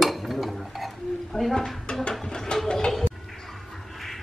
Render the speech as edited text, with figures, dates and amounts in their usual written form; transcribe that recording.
快点。